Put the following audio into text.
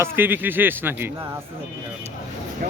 আজকে বিক্রি শেষ নাকি? না, আছে।